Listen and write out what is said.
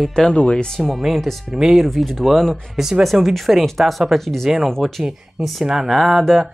Aproveitando esse momento, esse primeiro vídeo do ano, esse vai ser um vídeo diferente, tá? Só para te dizer, não vou te ensinar nada.